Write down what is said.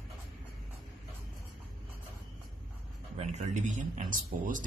Ventral division, and suppose